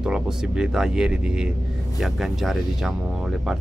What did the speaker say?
La possibilità ieri di agganciare, diciamo, le parti.